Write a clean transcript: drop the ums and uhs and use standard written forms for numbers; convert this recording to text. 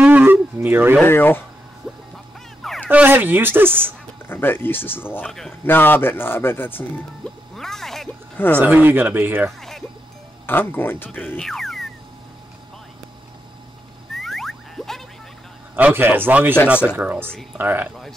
Muriel. Muriel. I don't have Eustace? I bet Eustace is a lot. No, I bet not. I bet that's... Huh. So who are you going to be here? I'm going to be... Okay, as long as you're not the girls. Alright.